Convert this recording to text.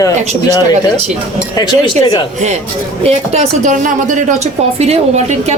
120 টাকা দিচ্ছি। 120 টাকা? হ্যাঁ। একটা আছে ধরেন আমাদের, এটা হচ্ছে কফি রে ওভালটিন ক্যাপ।